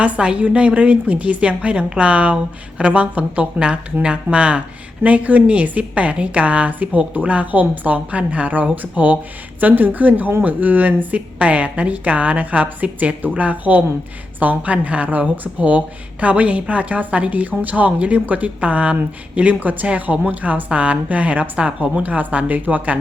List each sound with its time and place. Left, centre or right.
0.0 s a woman's voice: right